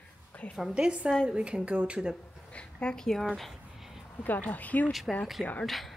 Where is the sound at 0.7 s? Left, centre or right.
Centre.